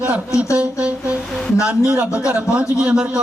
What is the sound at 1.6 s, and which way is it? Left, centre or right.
A man's voice, centre.